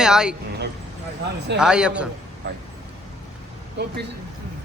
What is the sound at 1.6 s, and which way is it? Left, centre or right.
Speech, centre.